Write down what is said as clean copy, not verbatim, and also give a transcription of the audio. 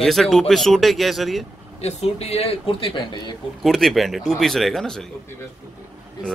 ये sir 2 piece suit है क्या है सर? ये सूट ही है, कुर्ती पैंट है। ये कुर्ती पैंट है, 2 पीस रहेगा ना सर? कुर्ती।